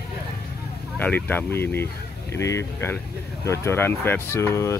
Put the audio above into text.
Kalidami ini. Ini Jojoran versus